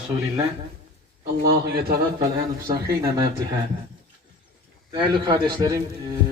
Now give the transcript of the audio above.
Resulillah. Allahu yetevaffel enfusa hine mevtiha. Değerli kardeşlerim,